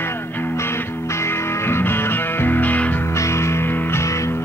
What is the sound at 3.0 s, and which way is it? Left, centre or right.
Music, left.